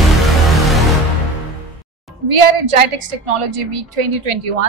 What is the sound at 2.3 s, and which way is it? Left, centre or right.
A woman's voice, right.